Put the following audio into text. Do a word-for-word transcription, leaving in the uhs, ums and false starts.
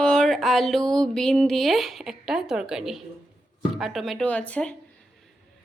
আলু, বিন দিয়ে একটা তরকারি, আর টমেটো আছে।